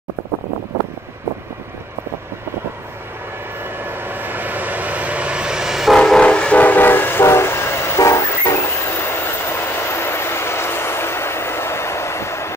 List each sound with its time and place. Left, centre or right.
3.8 s vehicle: right; by 5.9 s centre
5.9 s train: centre; by 8.2 s left
9.5 s train: left